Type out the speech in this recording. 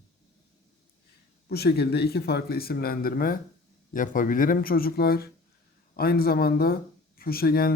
Bu şekilde iki farklı isimlendirme yapabilirim çocuklar. Aynı zamanda köşegen.